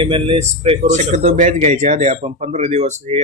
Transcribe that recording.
ml spray करू शकतो. शक्यतो बॅच घ्यायच्या आधी आपण 15 दिवस हे.